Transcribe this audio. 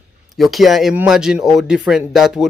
You can't imagine how different that would